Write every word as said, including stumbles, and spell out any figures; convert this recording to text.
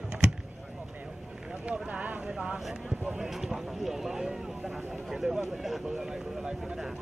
เขียนเลยว่าเบอร์อะไรเบอร์อะไร